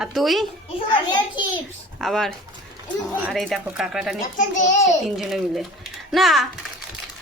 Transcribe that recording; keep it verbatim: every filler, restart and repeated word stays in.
আর তুই? আমিও চিপস। আবার আর এই দেখো কাঁকড়াটা নিয়ে কি করছে তিনজনে মিলে। না।